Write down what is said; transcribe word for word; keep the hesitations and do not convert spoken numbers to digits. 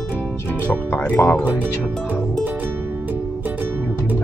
住宿大巴喎。景區出口要點？